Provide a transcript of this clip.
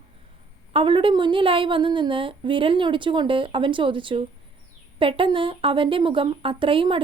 അവളുടെ മുന്നിലായി വന്നു നിന്ന് വിരൽ ഞൊടിച്ചുകൊണ്ട് അവൻ ചോദിച്ചു. പെട്ടെന്ന് അവന്റെ മുഖം അത്രയും.